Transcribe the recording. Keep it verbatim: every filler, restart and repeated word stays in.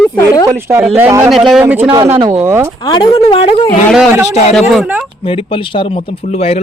Medipalli star అంటే పెళ్ళయిందని ఎట్లా ప్రేమించినావు అన్నా నువ్వు? అడుగు, నువ్వు అడుగు. మేడిపల్లి స్టార్, మేడిపల్లి స్టార్ మొత్తం ఫుల్ వైరల్.